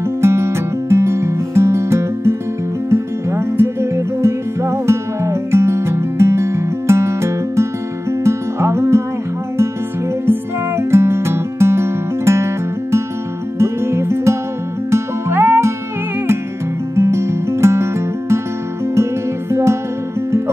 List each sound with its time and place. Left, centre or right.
0.2 s music: right
10.2 s music: right
13.6 s music: right
16.9 s music: right
19.5 s music: right